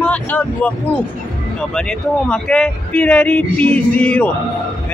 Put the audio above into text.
L20. Nah, bannya itu memakai Pirelli P0.